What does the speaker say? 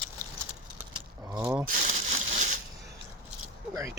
O. No i